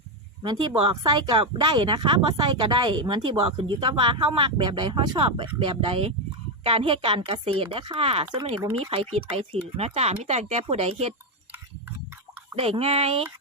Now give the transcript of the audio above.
เหมือนที่บอกใส่ก็ได้นะคะบ่ใส่ก็ได้ เหมือนที่บอกขึ้นอยู่กับว่าเฮามักแบบใดเฮาชอบแบบใด การเฮ็ดการเกษตรเด้อค่ะซุมื้อนี้บ่มีไผผิดไผถูกเนาะจ้ามีแต่ผู้ใดเฮ็ด ได้ง่าย